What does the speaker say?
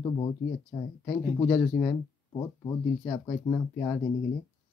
तो बहुत ही अच्छा है। Thank you Pooja Joshi ma'am, बहुत बहुत दिल से आपका इतना प्यार देने के लिए।